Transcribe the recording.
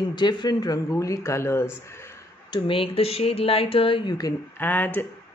Different Rangoli colors. To make the shade lighter, you can add